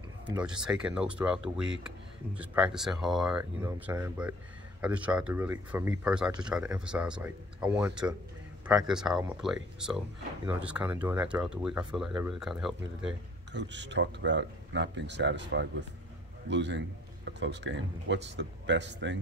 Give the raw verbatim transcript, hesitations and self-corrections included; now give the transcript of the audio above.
You know, just taking notes throughout the week, mm-hmm. just practicing hard, you know what I'm saying? But I just tried to really, for me personally, I just tried to emphasize, like, I wanted to practice how I'm gonna play. So, you know, just kinda doing that throughout the week, I feel like that really kinda helped me today. Coach talked about not being satisfied with losing a close game. Mm-hmm. What's the best thing?